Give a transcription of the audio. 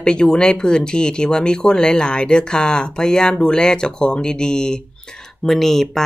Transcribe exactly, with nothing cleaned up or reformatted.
ไปอยู่ในพื้นที่ที่ว่ามีคนหลายๆเด้อค่ะ พยายามดูแลเจ้าของดีๆ มื้อนี้ป้า